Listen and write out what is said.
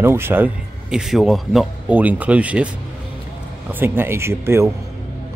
And also, if you're not all inclusive, I think that is your bill.